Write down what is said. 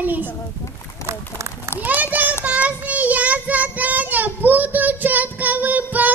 Все домашние задания буду четко выполнять.